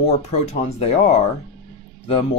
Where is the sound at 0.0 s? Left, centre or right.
Left.